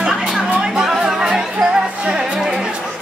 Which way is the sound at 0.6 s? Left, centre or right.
Centre.